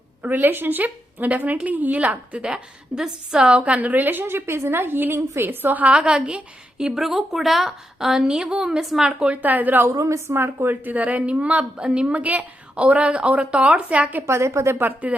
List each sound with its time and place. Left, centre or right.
0.2 s a woman's voice: right; by 3.5 s centre
3.5 s a woman's voice: right
3.8 s a woman's voice: right
5.9 s a woman's voice: centre
6.8 s a woman's voice: centre
8.8 s a woman's voice: centre
9.0 s a woman's voice: right
9.4 s a woman's voice: right
10.0 s a woman's voice: right
10.3 s a woman's voice: right
10.8 s a woman's voice: right
14.3 s a woman's voice: right